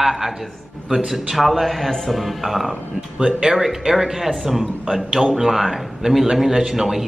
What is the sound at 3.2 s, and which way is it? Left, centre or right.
Speech, right.